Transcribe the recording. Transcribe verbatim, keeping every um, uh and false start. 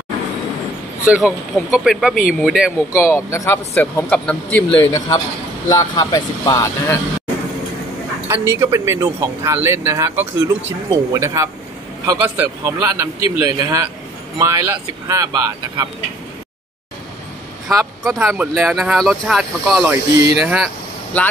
ส่วนของผมก็เป็นบะหมี่หมูแดงหมูกรอบนะครับเสิร์ฟพร้อมกับน้ำจิ้มเลยนะครับราคาแปดสิบบาทนะฮะ อันนี้ก็เป็นเมนูของทานเล่นนะฮะก็คือลูกชิ้นหมูนะครับเขาก็เสิร์ฟพร้อมราดน้ำจิ้มเลยนะฮะไม้ละสิบห้าบาทนะครับ ครับก็ทานหมดแล้วนะฮะรสชาติเขาก็อร่อยดีนะฮะร้าน